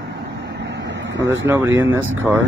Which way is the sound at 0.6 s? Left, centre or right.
Right.